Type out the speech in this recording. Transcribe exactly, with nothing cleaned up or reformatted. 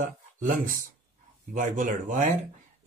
Lungs by blood, where.